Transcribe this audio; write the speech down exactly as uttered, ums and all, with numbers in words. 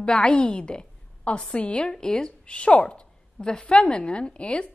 بعيدة. قصير is short. The feminine is.